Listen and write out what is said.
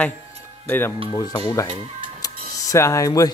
Đây là một dòng cục đẩy CA20.